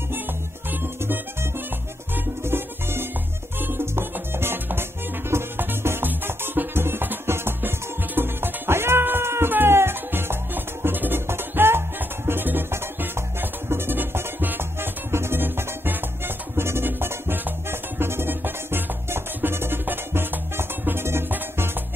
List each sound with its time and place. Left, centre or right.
0.7 s music: right